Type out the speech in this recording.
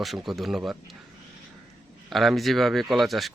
অসংখ্য ধন্যবাদ। আর আমি যেভাবে কলা চাষ